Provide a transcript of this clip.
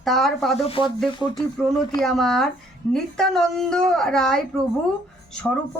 তার পাদপদ্মে কোটি প্রণতি আমার। নিত্যানন্দ রায় প্রভু স্বরূপ।